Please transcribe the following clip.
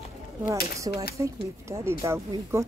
Right, so I think we've done it. That we've got.